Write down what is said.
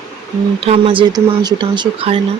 ঠাম্মা যেহেতু মাংস টাংস খায় না।